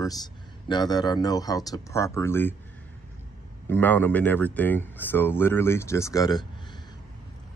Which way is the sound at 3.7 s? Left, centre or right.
Centre.